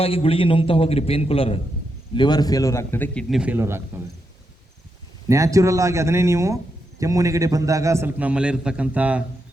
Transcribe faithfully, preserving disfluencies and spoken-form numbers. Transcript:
ಗುಳಿಗೆ ನುಂಗ್ತಾ ಹೋಗ್ರಿ, pain cooler, liver failure ಆಗ್ತದೆ, ಕಿಡ್ನಿ ಫೇಲ್ಯೂರ್ ಆಗ್ತದೆ. ನ್ಯಾಚುರಲ್ ಆಗಿ ಅದನ್ನೇ ನೀವು ಕೆಮ್ಮು ನೆಗಡಿ ಬಂದಾಗ ಸ್ವಲ್ಪ ನಮ್ಮಲ್ಲಿರ್ತಕ್ಕಂಥ.